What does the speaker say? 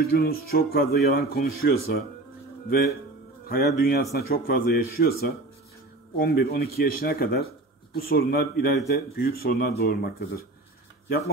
Çocuğunuz çok fazla yalan konuşuyorsa ve hayal dünyasında çok fazla yaşıyorsa 11-12 yaşına kadar bu sorunlar ileride büyük sorunlar doğurmaktadır.